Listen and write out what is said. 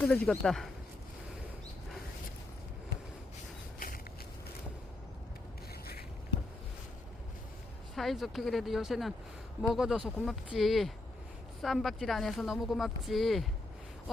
끊어지겠다. 사이좋게 그래도 요새는 먹어줘서 고맙지. 쌈박질 안 해서 너무 고맙지.